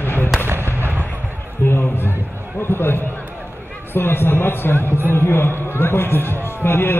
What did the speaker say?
Pieniądze. No tutaj strona sarmacka postanowiła zakończyć karierę.